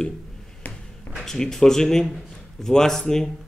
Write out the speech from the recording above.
Czyli tworzymy własny